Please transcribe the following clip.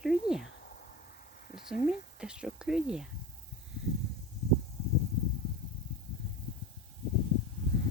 Клює. Розумієте, що клює.